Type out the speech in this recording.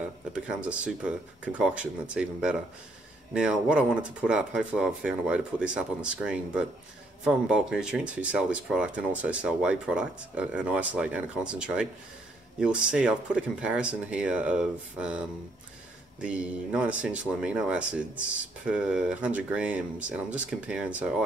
It becomes a super concoction that's even better. Now, what I wanted to put up, hopefully I've found a way to put this up on the screen, but from Bulk Nutrients, who sell this product and also sell whey product, an isolate and a concentrate, you'll see I've put a comparison here of the 9 essential amino acids per 100 grams, and I'm just comparing, so